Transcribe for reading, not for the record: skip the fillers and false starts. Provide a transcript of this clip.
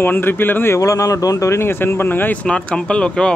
1 ருப்பிலேருந்து எவ்வளோ நாளும் don't worry, நீங்கள் சென்ட் பண்ணுங்கள். It's not compel, ஓகேவா?